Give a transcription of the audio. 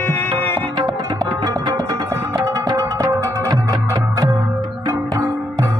(no speech)